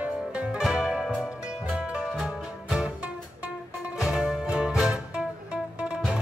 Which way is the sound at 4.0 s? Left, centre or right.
Centre.